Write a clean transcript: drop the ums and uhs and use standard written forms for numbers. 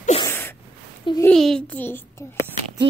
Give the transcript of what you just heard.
Jesus.